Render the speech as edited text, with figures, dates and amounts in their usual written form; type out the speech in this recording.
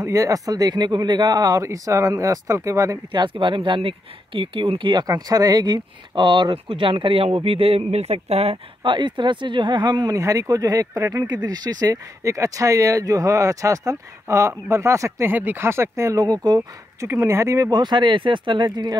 ये स्थल देखने को मिलेगा और इस स्थल के बारे में, इतिहास के बारे में जानने की उनकी आकांक्षा रहेगी और कुछ जानकारियाँ वो भी दे मिल सकता है। और इस तरह से जो है हम मनिहारी को जो है एक पर्यटन की दृष्टि से एक अच्छा ये जो है अच्छा स्थल बता सकते हैं, दिखा सकते हैं लोगों को। चूँकि मनिहारी में बहुत सारे ऐसे स्थल हैं जिन।